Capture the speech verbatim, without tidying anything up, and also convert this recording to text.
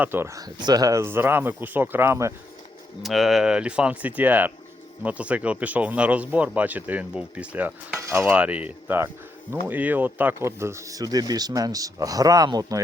Це з рами, кусок рами е, Lifan C T R. Мотоцикл пішов на розбор, бачите, він був після аварії. Так. Ну і от так от сюди більш-менш грамотно.